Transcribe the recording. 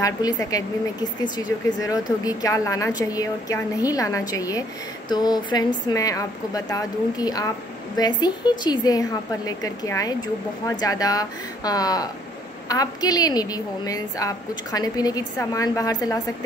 Bihar police academy में किस किस चीज़ों की ज़रूरत होगी, क्या लाना चाहिए और क्या नहीं लाना चाहिए। तो फ्रेंड्स, मैं आपको बता दूं कि आप वैसी ही चीज़ें यहाँ पर लेकर के आएँ जो बहुत ज़्यादा आपके लिए नीडी हो। मीन्स आप कुछ खाने पीने की सामान बाहर से ला सकते।